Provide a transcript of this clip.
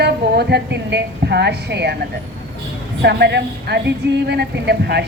ബോധത്തിന്റെ ഭാഷയാണത്. സമരം അതിജീവനത്തിന്റെ ഭാഷ.